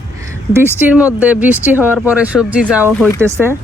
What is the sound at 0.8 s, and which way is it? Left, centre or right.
Speech, centre.